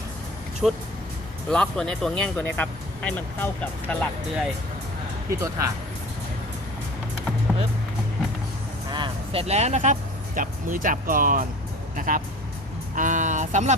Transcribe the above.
ชุด ล็อกตัวนี้ตัวแง่งตัวนี้ครับ ให้มันเข้ากับสลักเดือย ที่ตัวถาด ปึ๊บ เสร็จแล้วนะครับ จับมือจับก่อนนะครับ สำหรับ